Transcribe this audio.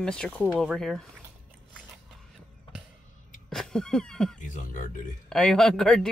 Mr. Cool over here. He's on guard duty. Are you on guard duty?